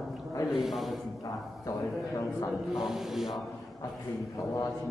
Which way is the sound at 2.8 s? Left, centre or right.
Centre.